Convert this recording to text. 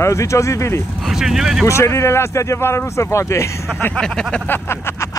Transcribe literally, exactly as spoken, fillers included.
Ai auzit ce-o zis Vili? Cu șenile de Cu șenilele astea de vară nu se poate.